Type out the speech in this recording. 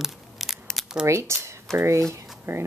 Great. Very, very